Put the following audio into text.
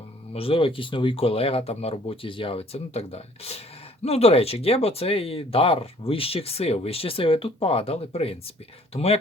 Можливо, якийсь новий колега там на роботі з'явиться, ну так далі. Ну, до речі, Гебо — це і дар вищих сил. Вищі сили тут падали, в принципі. Тому як.